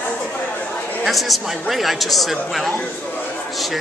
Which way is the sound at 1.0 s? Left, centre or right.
Centre.